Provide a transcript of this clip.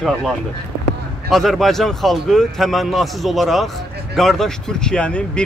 Təkrarlandı. Azərbaycan xalqı təmənnasız olaraq qardaş Türkiyənin bir